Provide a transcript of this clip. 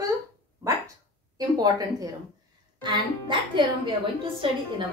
But important theorem, and that theorem we are going to study in a